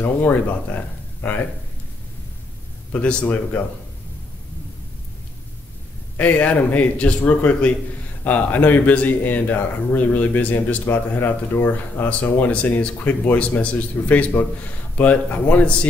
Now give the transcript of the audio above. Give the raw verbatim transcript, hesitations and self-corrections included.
Don't worry about that, all right? But this is the way it would go. Hey, Adam, hey, just real quickly, uh, I know you're busy, and uh, I'm really, really busy. I'm just about to head out the door, uh, so I wanted to send you this quick voice message through Facebook, but I wanted to see